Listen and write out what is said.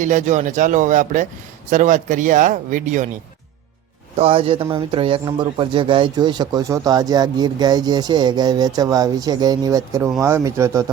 લેજો. અને ચાલો હવે આપણે શરૂઆત કરીએ આ વિડીયોની. તો આજે તમે મિત્રો એક નંબર ઉપર જે ગાય જોઈ શકો છો, તો આજે આ ગીર ગાય જે છે એ ગાય વેચવા આવી છે. ગાયની વાત કરવામાં આવે મિત્રો તો.